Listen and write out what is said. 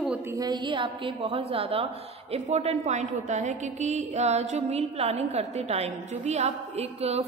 होती है ये आपके बहुत ज़्यादा इम्पोर्टेंट पॉइंट होता है, क्योंकि जो मील प्लानिंग करते टाइम जो भी आप एक।